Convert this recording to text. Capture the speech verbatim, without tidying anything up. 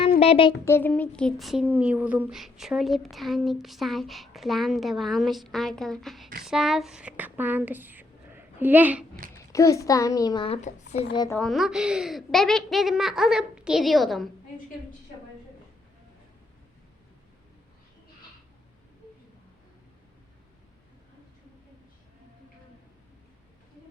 Bebeklerimi getirmiyorum. Şöyle bir tane güzel krem de varmış arkadaşlar. Kapandı şöyle. Göstermeyeyim artık size de onu. Bebeklerimi alıp geliyorum. Hayır, gel bir çiş yap. Hayır.